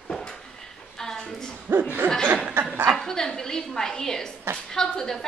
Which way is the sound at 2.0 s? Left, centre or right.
Right.